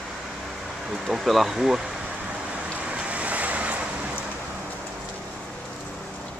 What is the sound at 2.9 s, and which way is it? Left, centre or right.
Vehicle, right.